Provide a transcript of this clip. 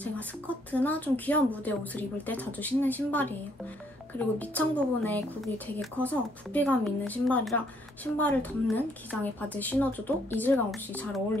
제가 스커트나 좀 귀한 무대 옷을 입을 때 자주 신는 신발이에요. 그리고 밑창 부분에 굽이 되게 커서 부피감이 있는 신발이라 신발을 덮는 기장의 바지 신어줘도 이질감 없이 잘 어울리더라고요.